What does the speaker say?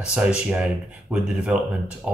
associated with the development